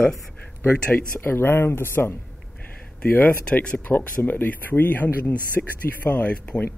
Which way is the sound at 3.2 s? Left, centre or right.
Left.